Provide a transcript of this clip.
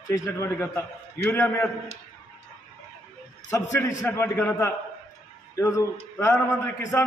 చేసినటువంటి ఘనత, యూరియా మీద సబ్సిడీ ఇచ్చినటువంటి ఘనత, ఈరోజు ప్రధానమంత్రి కిసాన్.